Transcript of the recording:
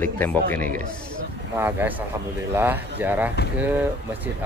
Tembok ini guys. Nah guys, alhamdulillah jarak ke Masjid.